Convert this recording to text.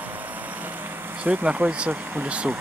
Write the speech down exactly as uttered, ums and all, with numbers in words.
Все это находится в лесу.